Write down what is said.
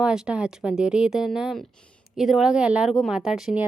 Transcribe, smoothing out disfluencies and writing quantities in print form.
ಅಷ್ಟ ಹಚ್ಚಿ ಬಂದೀವಿ ರೀ. ಇದನ್ನು ಇದ್ರೊಳಗೆ ಎಲ್ಲರಿಗೂ ಮಾತಾಡ್ಸೀನಿ.